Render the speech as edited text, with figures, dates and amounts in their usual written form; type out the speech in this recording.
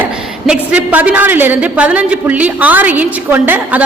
next 14ல இருந்து 15.6 inch கொண்ட, அதாவது